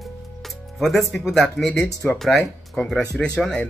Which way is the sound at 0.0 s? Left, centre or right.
Centre.